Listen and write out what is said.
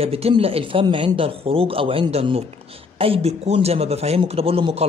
بتملأ الفم عند الخروج أو عند النطق، أي بتكون زي ما بفهمه كده بقول له.